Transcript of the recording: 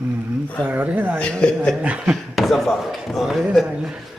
Так, оригінально, оригінально. Забавки. Оригінально.